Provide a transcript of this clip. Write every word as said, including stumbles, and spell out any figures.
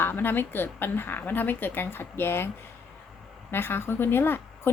มันทำให้เกิดปัญหา มันทำให้เกิดการขัดแย้ง นะคะ คนคนนี้แหละคน